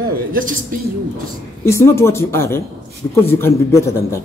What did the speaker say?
Just be you. Just It's not what you are, eh? Because you can be better than that.